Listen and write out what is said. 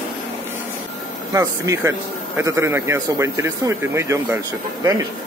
Нас с Михой этот рынок не особо интересует, и мы идем дальше. Да, Миш?